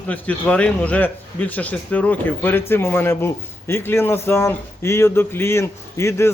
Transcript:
Тварин вже більше 6 років. Перед цим у мене був і кліносан, і йодоклін, і